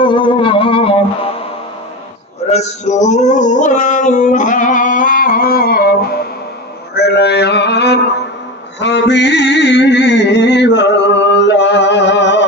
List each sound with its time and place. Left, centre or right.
0.0 s music: centre
2.5 s male singing: left
6.9 s male singing: left
8.8 s music: left